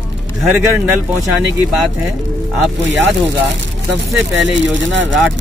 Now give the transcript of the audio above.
घर घर नल पहुंचाने की बात है। आपको याद होगा सबसे पहले योजना राठ।